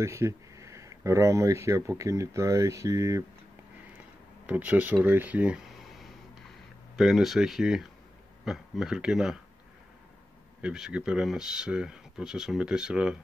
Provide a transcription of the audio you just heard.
Έχει RAM, έχει από κινητά, έχει processor, έχει πένες, έχει μέχρι και να. Έπεσε εκεί πέρα ένας processor με 4.